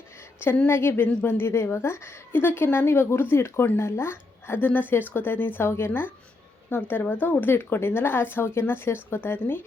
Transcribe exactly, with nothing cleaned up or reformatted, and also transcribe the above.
ಚೆನ್ನಾಗಿ ಬೆಂದು ಬಂದಿದೆ. ಇವಾಗ ಇದಕ್ಕೆ ನಾನು ಇವಾಗ ಹುರಿದು ಇಟ್ಕೊಂಡನಲ್ಲ ಅದನ್ನು ಸೇರಿಸ್ಕೊತಾ ಇದ್ದೀನಿ. ಶಾವಿಗೆನ ನೋಡ್ತಾ ಇರ್ಬೋದು, ಹುರಿದು ಇಟ್ಕೊಂಡಿದ್ನಲ್ಲ ಆ ಶಾವಿಗೆನ ಸೇರಿಸ್ಕೊತಾ ಇದ್ದೀನಿ.